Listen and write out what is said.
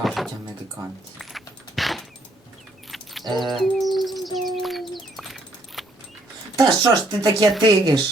Кажуть американці. Та що ж ти таке тириш?